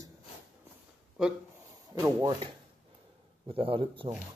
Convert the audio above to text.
But it'll work without it, so.